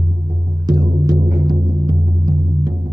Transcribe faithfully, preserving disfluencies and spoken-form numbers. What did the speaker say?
(no speech)